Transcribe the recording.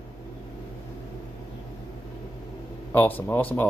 Awesome, awesome, awesome.